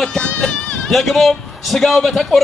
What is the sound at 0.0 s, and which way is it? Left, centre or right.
Goat, centre.